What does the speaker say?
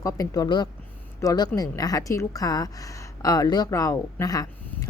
ก็เป็นตัวเลือกหนึ่งนะคะที่ลูกค้า เลือกเรานะคะ